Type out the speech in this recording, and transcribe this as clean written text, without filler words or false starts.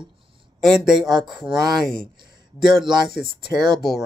And they are crying. Their life is terrible.